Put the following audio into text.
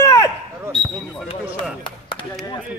Умница, Витюша.